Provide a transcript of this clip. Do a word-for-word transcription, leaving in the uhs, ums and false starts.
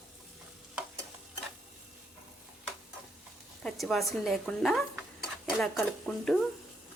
పచ్చివాసన లేకుండా ఎలా కలుపుకుంటూ.